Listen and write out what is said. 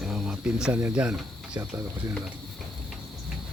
Yung mga pinsan niya dyan. Shout out ko sa inyo lahat.